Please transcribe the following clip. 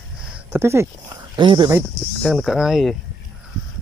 Tapi Fik, baik-baik, jangan dekat dengan air.